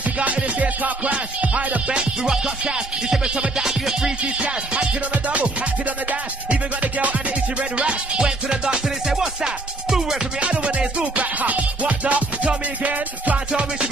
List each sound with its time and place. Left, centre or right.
0.2 s music: right
3.6 s music: centre
4.2 s music: right
6.5 s music: right; by 10.1 s centre
10.4 s music: right
13.5 s music: centre